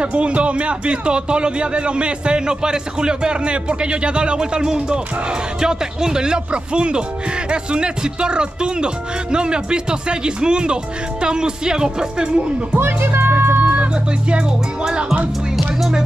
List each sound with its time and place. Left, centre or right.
0.0 s speech: right
12.7 s music: right
13.6 s vehicle: right